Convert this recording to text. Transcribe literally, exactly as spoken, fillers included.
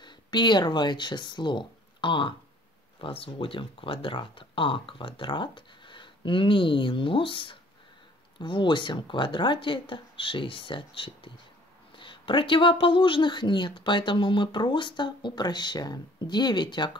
Первое число а возводим в квадрат, а квадрат минус восемь в квадрате это шестьдесят четыре. Противоположных нет, поэтому мы просто упрощаем. девять а.